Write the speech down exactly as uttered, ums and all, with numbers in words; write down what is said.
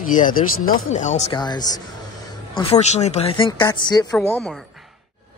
Yeah, there's nothing else, guys, unfortunately, but I think that's it for Walmart.